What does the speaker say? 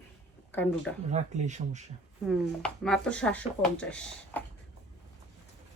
কান্ডুটা। রাখলেই সমস্যা। মাত্র 750।